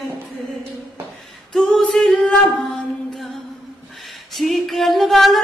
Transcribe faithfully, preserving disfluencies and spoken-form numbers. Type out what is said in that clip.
Tu sei l'amante, sì che la.